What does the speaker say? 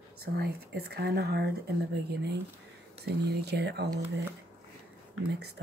So like it's kind of hard in the beginning, so you need to get all of it mixed up.